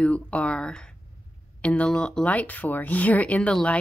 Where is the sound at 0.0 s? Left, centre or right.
Centre.